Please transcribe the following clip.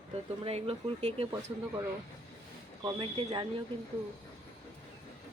তো তোমরা এগুলো ফুল কে কে পছন্দ করো কমেন্টে জানিও কিন্তু।